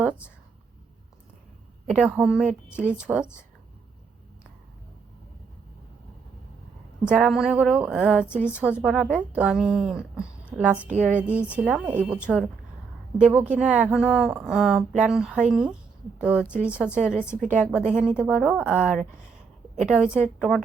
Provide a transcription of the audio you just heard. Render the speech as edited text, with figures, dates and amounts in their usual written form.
এটা homemade chilli sauce. যারা মনে করো চিলি সস বানাবে, তো আমি লাস্ট ইয়ারে দিয়েছিলাম, এই বছর দেবো কিনা এখনও প্ল্যান হয়নি। তো চিলি সসের রেসিপিটা একবার দেখে নিতে পারো। আর এটা হচ্ছে টমেটো।